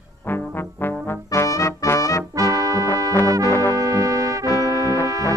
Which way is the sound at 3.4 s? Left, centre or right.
Left.